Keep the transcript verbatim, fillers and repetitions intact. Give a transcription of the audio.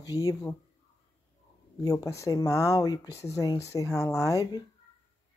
Vivo. E eu passei mal e precisei encerrar a live.